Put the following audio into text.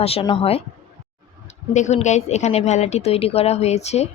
ভাসানো হয়। দেখুন গাইস, এখানে ভেলাটি তৈরি করা হয়েছে।